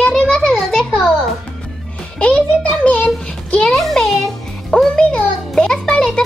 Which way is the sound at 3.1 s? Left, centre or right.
Centre.